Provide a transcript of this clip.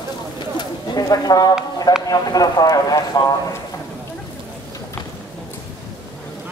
自転車来ます。左に寄ってください。お願いします。